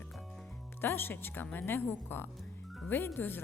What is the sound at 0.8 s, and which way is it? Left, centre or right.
Speech, left.